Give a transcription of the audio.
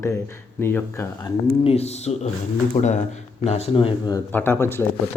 నీ యొక్క అన్నీ కూడా నాశనం పటాపంచలు అయిపోతాయి.